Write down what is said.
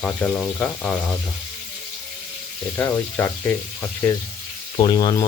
কাঁচা লঙ্কা আর আদা। এটা ওই 4টে মাছের পরিমাণ।